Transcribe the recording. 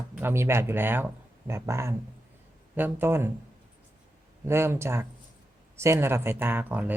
เรามีแบบอยู่แล้วแบบบ้าน เริ่มต้น เริ่มจากเส้นระดับสายตาก่อนเลย